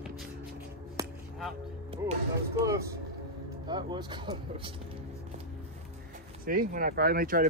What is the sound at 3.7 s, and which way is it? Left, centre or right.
Speech, centre.